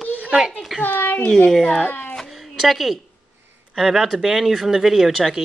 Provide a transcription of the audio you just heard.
All right. Yeah. Chucky, I'm about to ban you from the video, Chucky.